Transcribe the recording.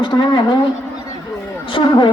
Onusthanan ami suru guri.